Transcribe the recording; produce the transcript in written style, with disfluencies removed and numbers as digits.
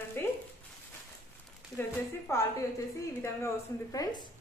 అండి. ఇది వచ్చేసి క్వాలిటీ వచ్చేసి ఈ విధంగా వస్తుంది ఫ్రెండ్స్.